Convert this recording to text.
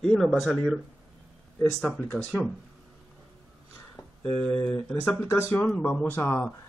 Y nos va a salir esta aplicación. En esta aplicación vamos a